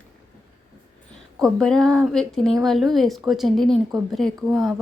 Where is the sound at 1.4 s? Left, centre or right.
Centre.